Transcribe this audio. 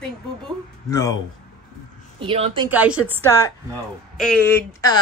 Think, Boo Boo? No. You don't think I should start No. a